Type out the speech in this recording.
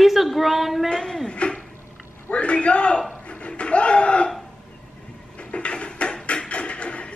He's a grown man. Where did he go? Ah!